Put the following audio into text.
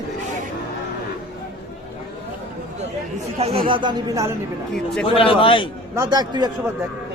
বেশি থাকলে রাজা নিবি, না হলে নিবি না। কি চেক করে ভাই? না দেখ, তুই 100 বার দেখ।